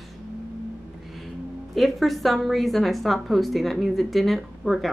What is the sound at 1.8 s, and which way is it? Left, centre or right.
A woman's voice, centre.